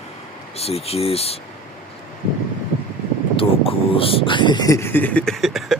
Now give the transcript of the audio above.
8, 9.